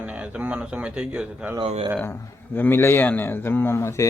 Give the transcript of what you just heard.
અને જમવાનો સમય થઈ ગયો છે, ચાલો હવે જમી લઈએ. અને જમવામાં છે.